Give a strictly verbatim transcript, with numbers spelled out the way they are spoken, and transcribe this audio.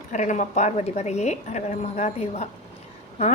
ஹர நம பார்வதி பதையே, ஹரஹர மகாதேவா.